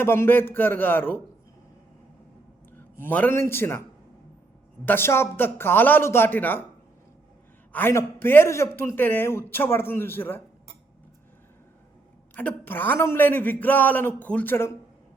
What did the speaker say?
అంబేద్కర్ గారు మరణించిన దశాబ్ద కాలాలు దాటిన ఆయన పేరు చెప్తుంటేనే ఉచ్చబడుతుంది చూసిర్రా. అంటే ప్రాణం లేని విగ్రహాలను కూల్చడం.